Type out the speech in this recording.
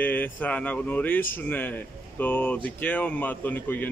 Θα αναγνωρίσουν το δικαίωμα των οικογενειών.